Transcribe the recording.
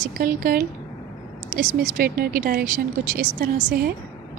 Classical curl, इसमें straightener की direction कुछ इस तरह से है।